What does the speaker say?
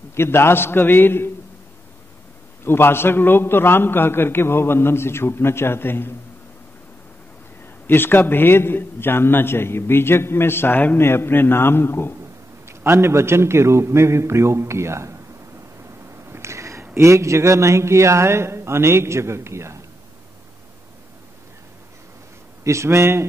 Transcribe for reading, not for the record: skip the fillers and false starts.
कि दास कबीर उपासक लोग तो राम कह करके भवबंधन से छूटना चाहते हैं। इसका भेद जानना चाहिए। बीजक में साहब ने अपने नाम को अन्य वचन के रूप में भी प्रयोग किया है, एक जगह नहीं किया है, अनेक जगह किया है। इसमें।